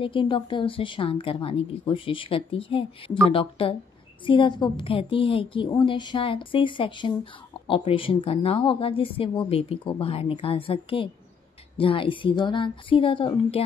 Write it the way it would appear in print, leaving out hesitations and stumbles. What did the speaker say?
लेकिन डॉक्टर उसे शांत करवाने की कोशिश करती है। जहाँ डॉक्टर सीरत को कहती है कि उन्हें शायद C-सेक्शन ऑपरेशन करना होगा जिससे वो बेबी को बाहर निकाल सके। जहाँ इसी दौरान सीरत और उनके